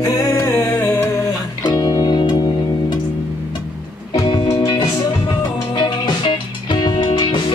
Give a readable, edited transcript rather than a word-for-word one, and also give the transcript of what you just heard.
Es amor.